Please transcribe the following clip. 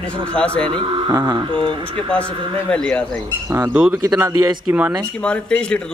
Condition खास है नहीं। हाँ। तो उसके पास से फिर मैं लिया था ये। हाँ, दूध कितना दिया इसकी माँ ने? इसकी माँ ने 23 लीटर।